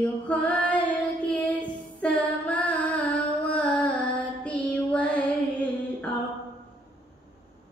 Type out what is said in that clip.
Khalqis samawati wal ard.